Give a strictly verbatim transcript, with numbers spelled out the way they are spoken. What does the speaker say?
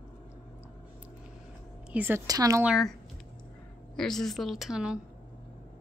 He's a tunneler. There's his little tunnel.